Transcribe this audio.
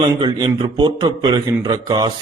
என்று போற்றப் பெறுகின்ற காசி.